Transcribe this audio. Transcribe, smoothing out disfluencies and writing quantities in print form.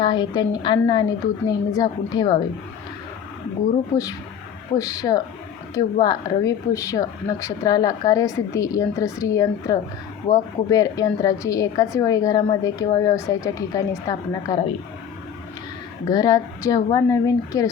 आहे त्यांनी अन्न आणि दूध नेहमी झाकून ठेवावे. गुरुपुष्य किंवा रविपुष्य नक्षत्राला कार्यसिद्धी यंत्र, श्रीयंत्र व कुबेर यंत्राची एकाच वेळी घरामध्ये किंवा व्यवसायाच्या ठिकाणी स्थापना करावी. घरात जेव्हा नवीन.